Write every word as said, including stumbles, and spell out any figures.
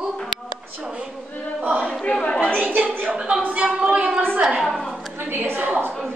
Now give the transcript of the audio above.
Det är jättejobbigt, man måste göra magen massor. Men det är så.